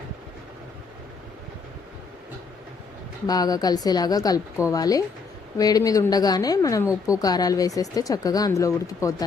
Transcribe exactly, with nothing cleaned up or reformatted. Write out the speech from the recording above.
బాగా కలిసేలాగా కలుపుకోవాలి. వేడి మీద ఉండగానే మనం ఉప్పు కారాలు వేసేస్తే చక్కగా అందులో ఉడికిపోతాయి.